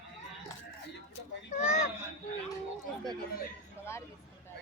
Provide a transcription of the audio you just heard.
తీసుకో, తీసుకో, తీసుకో. వాడు తీసుకుంటాడు.